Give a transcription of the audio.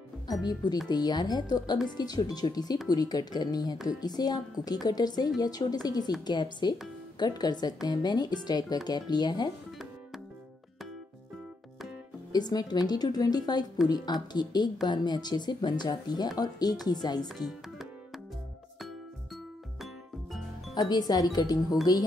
अब ये पूरी तैयार है। तो अब इसकी छोटी छोटी सी पूरी कट करनी है। तो इसे आप कुकी कटर से या छोटे से किसी कैप से कट कर सकते हैं। मैंने इस टाइप का कैप लिया है। इसमें 20 to 25 पूरी आपकी एक बार में अच्छे से बन जाती है और एक ही साइज़ की। अब ये सारी कटिंग हो गई है।